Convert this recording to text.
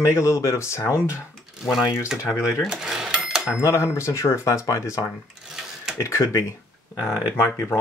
Make a little bit of sound when I use the tabulator. I'm not 100% sure if that's by design. It could be. It might be wrong.